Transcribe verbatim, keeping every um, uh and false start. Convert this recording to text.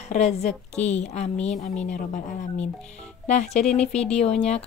rezeki. Amin amin ya robbal alamin. Nah, jadi ini videonya.